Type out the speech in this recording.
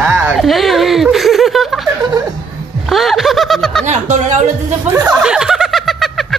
Ano, tulo na ulit sa cellphone.